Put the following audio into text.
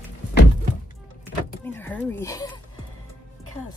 I'm in a hurry. Because